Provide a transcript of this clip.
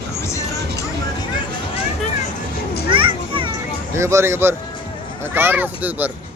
இங்கே பாரு, இங்கே பாரு, அந்த காரெல்லாம் சுற்றுது பாரு.